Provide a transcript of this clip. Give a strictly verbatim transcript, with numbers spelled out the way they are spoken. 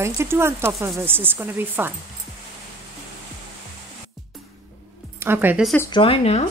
Going to do on top of this. It's gonna be fun. Okay, this is dry now.